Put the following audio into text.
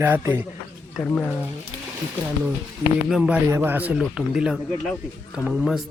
राहते. तर मग मित्रांनो, ही एकदम भारी आहे बा. असं लोटून दिलं का मग मस्त.